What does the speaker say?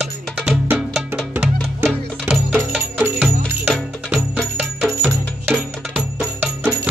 Shiny.